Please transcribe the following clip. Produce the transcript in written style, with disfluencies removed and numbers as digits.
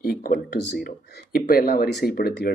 Equal to 0. இப்போ எல்லாம் வரிசைப்படுத்தி.